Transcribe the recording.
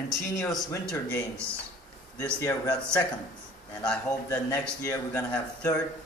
Continuous Winter Games. This year we had second, and I hope that next year we're gonna have third.